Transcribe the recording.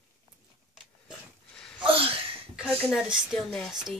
Ugh, coconut is still nasty.